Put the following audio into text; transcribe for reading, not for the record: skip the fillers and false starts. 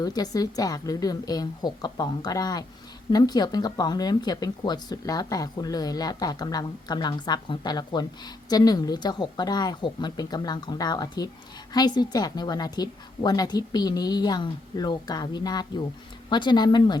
จะซื้อแจกหรือดื่มเอง6กระป๋องก็ได้ น้ำเขียวเป็นกระป๋องหรือน้ำเขียวเป็นขวดสุดแล้วแต่คุณเลย แล้วแต่กำลังทรัพย์ของแต่ละคน จะ1หรือจะ6ก็ได้6มันเป็นกำลังของดาวอาทิตย์ ให้ซื้อแจกในวันอาทิตย์ วันอาทิตย์ปีนี้ยังโลกาวินาศอยู่ เพราะฉะนั้นมันเหมือน